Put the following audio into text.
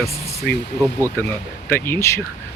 Сіл Роботино та інших.